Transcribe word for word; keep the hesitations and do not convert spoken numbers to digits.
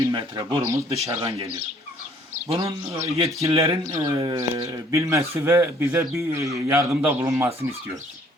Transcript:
Metre borumuz dışarıdan geliyor. Bunun yetkililerin bilmesi ve bize bir yardımda bulunmasını istiyoruz.